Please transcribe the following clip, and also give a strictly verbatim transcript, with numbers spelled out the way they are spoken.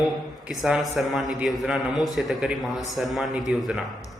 किसान सन्मान निधी योजना, नमो शेतकरी महासन्मान निधी योजना.